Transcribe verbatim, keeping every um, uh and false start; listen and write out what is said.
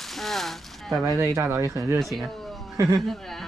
嗯。拜拜，那一大早也很热情啊。